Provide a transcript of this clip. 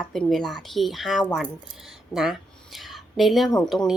เป็นเวลาที่ 5 วัน นะ ในเรื่องของตรงนี้